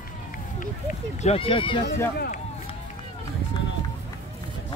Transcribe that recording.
Tiens, tiens, tiens, tiens.